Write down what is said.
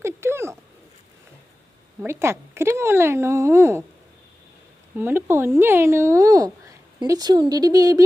കൊച്ചുവാണോ? നമ്മുടെ ചക്കര മോളാണോ? നമ്മുടെ പൊന്നാണോ? എന്റെ ചുണ്ടിടി ബേബി.